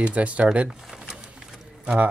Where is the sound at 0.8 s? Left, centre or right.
Centre.